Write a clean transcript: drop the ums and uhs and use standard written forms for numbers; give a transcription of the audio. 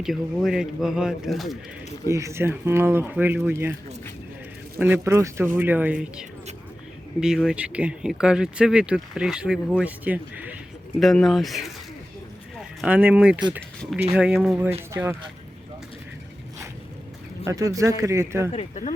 Говорять багато, їх це мало хвилює. Вони просто гуляють, білочки, і кажуть, це ви тут прийшли в гості до нас, а не ми тут бігаємо в гостях. А тут закрито. Закрито. Ну,